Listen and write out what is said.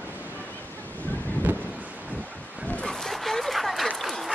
David David.